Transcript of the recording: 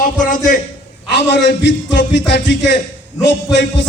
অপরাধে আমার ওই বৃদ্ধ পিতাটিকে 90।